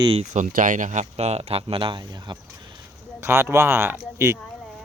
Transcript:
ที่สนใจนะครับก็ทักมาได้นะครับ คาดว่าอีก